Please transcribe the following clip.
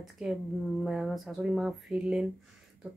আজকে আমার শাশুড়ি মা ফিরলেন, তো।